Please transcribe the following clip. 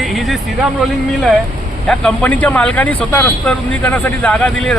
ही जी Shriram rolling mill आहे, या कंपनीच्या मालकांनी स्वतः रस्ता रुंदीकरणासाठी जागा दिली.